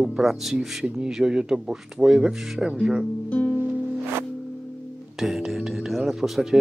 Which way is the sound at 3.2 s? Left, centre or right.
Left.